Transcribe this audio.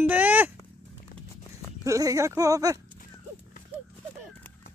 दे। ले गया कुआं पे।